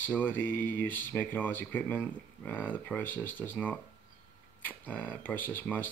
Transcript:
Facility uses mechanised equipment. The process does not process most.